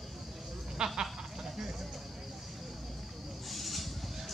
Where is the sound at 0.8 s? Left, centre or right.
Right.